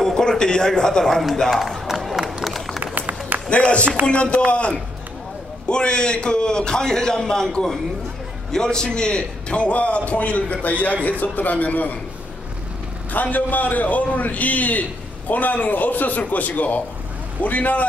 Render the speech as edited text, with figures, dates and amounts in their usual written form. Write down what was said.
그렇게 이야기를 하도록 합니다. 내가 19년 동안 우리 그 강 회장만큼 열심히 평화 통일을 갖다 이야기했었더라면은 간정마을에 오늘 이 고난은 없었을 것이고 우리나라.